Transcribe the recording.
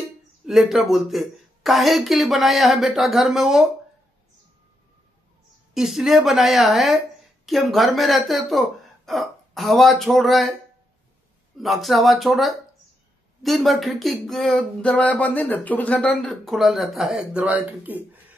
Letter बोलते हैं। काहे के लिए बनाया है बेटा घर में वो? इसलिए बनाया है कि हम घर में रहते हैं तो हवा छोड़ रहे हैं, नाक से हवा छोड़ रहे हैं, दिन भर खिड़की दरवाजा बंद नहीं, 24 घंटा खुला रहता है दरवाजा खिड़की।